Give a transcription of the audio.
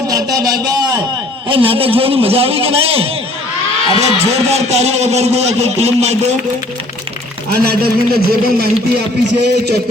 Tata, bye bye. એ નાટક જોવાની મજા આવી કે નહીં? આપણે જોરદાર તાળીઓ વગાડી દઈએ આખી ટીમ માટે. આ નાટકની અંદર જે પણ માહિતી આપી છે. ચોક્કસ.